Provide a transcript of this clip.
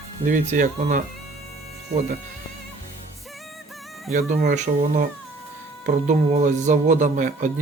Дивіться, як вона входить. Я думаю, що воно продумувалось заводами одні.